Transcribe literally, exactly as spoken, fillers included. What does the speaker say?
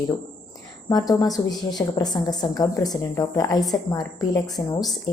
ചെയ്തു. മാർത്തോമ സുവിശേഷക പ്രസംഗ സംഘം president doctor Isaac Mar Philoxenos.